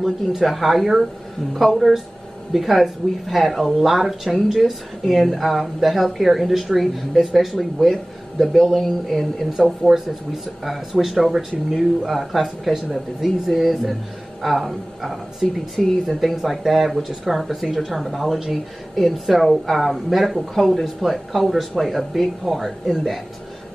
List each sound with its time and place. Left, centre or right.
0.0 s speech: centre
15.4 s speech: centre